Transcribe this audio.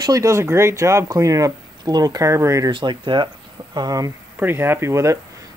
Actually does a great job cleaning up little carburetors like that. Pretty happy with it.